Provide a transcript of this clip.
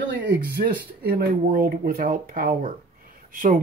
Really exist in a world without power. So